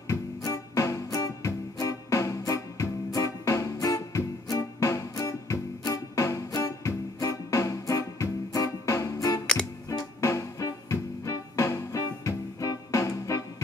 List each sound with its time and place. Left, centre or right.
0.5 s music: left